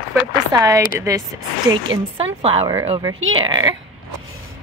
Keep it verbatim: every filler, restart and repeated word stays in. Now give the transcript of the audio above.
Right beside this stake and sunflower over here.